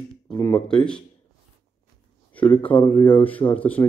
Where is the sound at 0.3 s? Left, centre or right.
Centre.